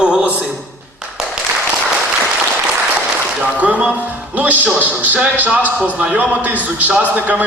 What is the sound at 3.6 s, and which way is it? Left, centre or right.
Speech, right.